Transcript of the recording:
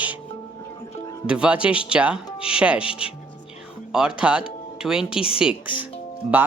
Dwadzieścia sześć অর্থাৎ 26।